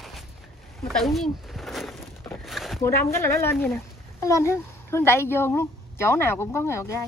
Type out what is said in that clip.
Mà tự nhiên mùa đông cái là nó lên vậy nè, nó lên hết, lên đầy vườn luôn, chỗ nào cũng có ngò gai.